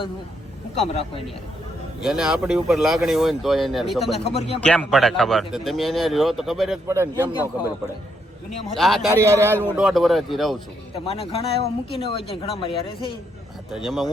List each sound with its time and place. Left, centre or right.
0.8 s speech: centre
2.0 s speech: centre
4.4 s speech: centre
4.6 s speech: centre
8.4 s a man's voice: centre
10.9 s speech: centre
13.7 s speech: centre